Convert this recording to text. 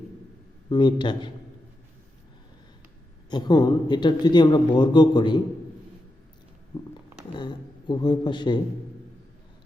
Metre. এখন এটার যদি আমরা বর্গ করি উভয় পাশে।